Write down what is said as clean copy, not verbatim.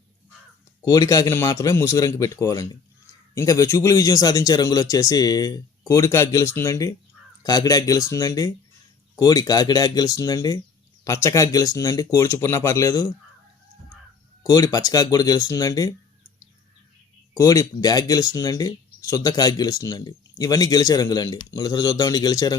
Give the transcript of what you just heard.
కోడి కాకిని మాత్రమే ముసుగు రంగు పెట్టుకోవాలండి. ఇంకా చూపుల విజయం సాధించే రంగులు వచ్చేసి కోడి కాకి గెలుస్తుందండి, కాకిడాకి గెలుస్తుందండి, కోడి కాకిడాకి గెలుస్తుందండి, పచ్చకాకి గెలుస్తుందండి. కోడి చుప్పున్నా పర్లేదు, కోడి పచ్చకాకి కూడా గెలుస్తుందండి, కోడి డ్యాగ్ గెలుస్తుందండి, శుద్ధ కాకి గెలుస్తుందండి. ఇవన్నీ గెలిచే రంగులండి. మళ్ళీ ఒకసారి చూద్దామండి గెలిచే రంగు.